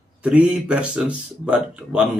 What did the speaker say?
Three persons but one.